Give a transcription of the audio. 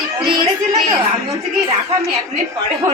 Phone করেছিল তো, আমি বলছি কি রাখো, আমি 1 মিনিট পরে।